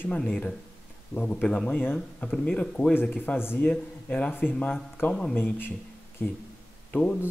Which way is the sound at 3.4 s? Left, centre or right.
Left.